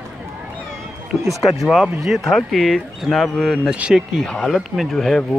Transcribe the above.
तो इसका जवाब ये था कि जनाब नशे की हालत में जो है वो।